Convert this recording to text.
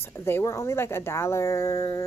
They were only like a dollar.